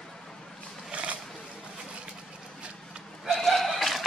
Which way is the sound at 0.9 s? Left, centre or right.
Right.